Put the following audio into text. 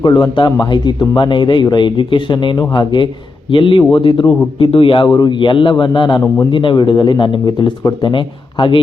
ಕೊಳ್ಳುವಂಥ ಮಾಹಿತಿ ತುಂಬಾ ಇದೆ. ಇವರ ಎಜುಕೇಷನ್ ಏನು, ಹಾಗೆ ಎಲ್ಲಿ ಓದಿದ್ರು, ಹುಟ್ಟಿದ್ದು ಯಾವೂರು, ಎಲ್ಲವನ್ನ ನಾನು ಮುಂದಿನ ವಿಡಿಯೋದಲ್ಲಿ ನಾನು ನಿಮಗೆ ತಿಳಿಸ್ಕೊಡ್ತೇನೆ. ಹಾಗೆ.